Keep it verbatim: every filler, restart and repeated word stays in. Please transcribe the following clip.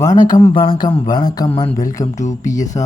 வணக்கம் வணக்கம் வணக்கம் and welcome to P S R.